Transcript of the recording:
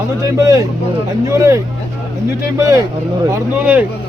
450, 500, 550, 600.